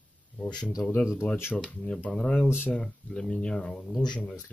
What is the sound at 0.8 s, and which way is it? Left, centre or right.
Speech, left.